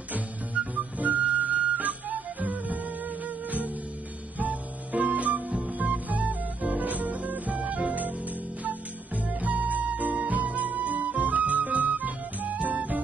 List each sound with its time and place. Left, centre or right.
0.7 s music: right